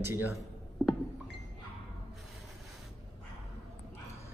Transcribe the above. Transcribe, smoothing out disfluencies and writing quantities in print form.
Chị nhá.